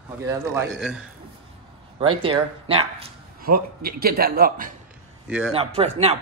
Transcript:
I'll get out of the light. Yeah. Right there. Now, get that up. Yeah. Now press. Now.